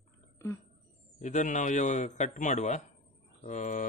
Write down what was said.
ಇದನ್ನು ನಾವು ಇವಾಗ ಕಟ್ ಮಾಡುವ.